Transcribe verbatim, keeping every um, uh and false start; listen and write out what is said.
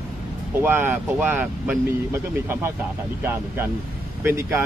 เพราะว่าเพราะว่ามันมีมันก็มีคำพิพากษาศาลฎีกาเหมือนกัน เป็นฎีกา